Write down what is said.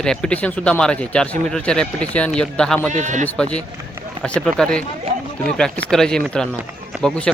रॅपिटेशनसुद्धा मारायचे. 400 मीटरच्या रॅपिटेशन 1:10मध्ये झालीच पाहिजे. अशा प्रकारे तुम्ही प्रॅक्टिस करायची आहे मित्रांनो. बघू शकता.